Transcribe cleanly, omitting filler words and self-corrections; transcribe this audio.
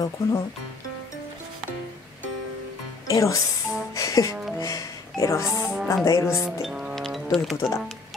このエロス。エロスなんだ、エロスってどういうことだ。